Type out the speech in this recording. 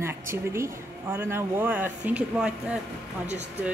Activity. I don't know why I think it like that. I just do.